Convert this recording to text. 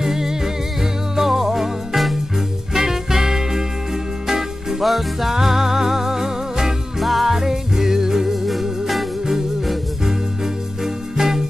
Lord, for somebody new.